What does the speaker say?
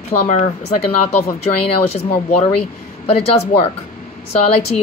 Plumr. It's like a knockoff of Drano. It's just more watery, but it does work. So I like to